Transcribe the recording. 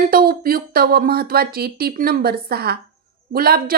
अत्यंत उपयुक्त व महत्त्वाची टीप नंबर 6, गुलाबजाम.